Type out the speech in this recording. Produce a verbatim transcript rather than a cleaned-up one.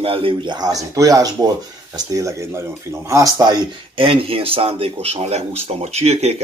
Mellé ugye házi tojásból, ez tényleg egy nagyon finom háztáji. Enyhén szándékosan lehúztam a csirkéket.